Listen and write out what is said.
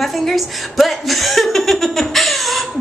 My fingers, but.